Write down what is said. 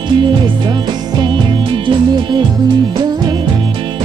Tu es absent de mes rêveries.